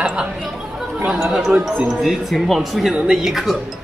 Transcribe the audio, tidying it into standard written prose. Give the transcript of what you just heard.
害怕。刚才他说紧急情况出现的那一刻。